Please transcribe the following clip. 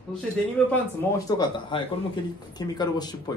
そしてデニムパンツもう一型。はい、これもケミカルウォッシュっぽい。